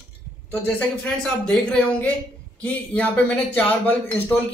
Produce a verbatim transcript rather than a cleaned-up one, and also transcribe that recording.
तो जैसा कि फ्रेंड्स आप देख रहे होंगे कि यहाँ पे मैंने चार बल्ब इंस्टॉल।